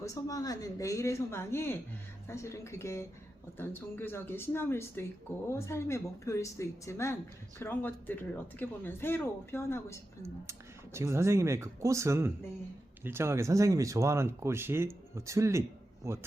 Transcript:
소망하는 내일의 소망이 사실은 그게 어떤 종교적인 신념일 수도 있고 삶의 목표일 수도 있지만 그런 것들을 어떻게 보면 새로 표현하고 싶은 지금 선생님의 그 꽃은 네. 일정하게 선생님이 좋아하는 꽃이 뭐 튤립, 뭐.